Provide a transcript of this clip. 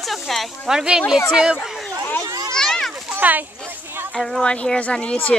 It's okay. Want to be on YouTube? Hi. Everyone here is on YouTube.